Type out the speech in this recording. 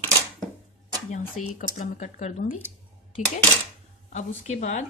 यहाँ से ये कपड़ा मैं कट कर दूंगी, ठीक है। अब उसके बाद।